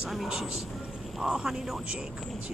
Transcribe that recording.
I mean, she's, oh, honey, don't shake.